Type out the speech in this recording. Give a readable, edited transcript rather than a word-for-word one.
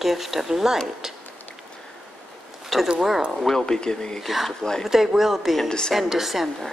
Gift of light to the world. Will be giving a gift of light. They will be in December. In December.